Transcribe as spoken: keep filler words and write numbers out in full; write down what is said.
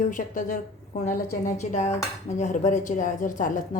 घेऊ शकता जर कोणाला चण्याची डाळ म्हणजे हरभऱ्याची डाळ जर चालत.